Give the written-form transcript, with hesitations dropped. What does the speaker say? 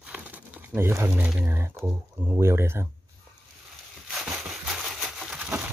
Này cái phần này cả nhà, cô phần queo đây sao?